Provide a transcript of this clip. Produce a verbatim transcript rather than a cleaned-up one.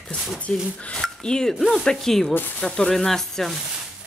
Светильник. И, ну, такие вот, которые Настя.